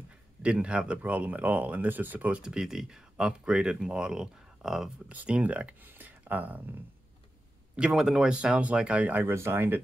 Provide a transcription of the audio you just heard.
didn't have the problem at all, and this is supposed to be the upgraded model of the Steam Deck. Given what the noise sounds like, I resigned it.